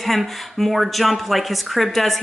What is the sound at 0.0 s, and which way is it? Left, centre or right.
A woman's voice, centre.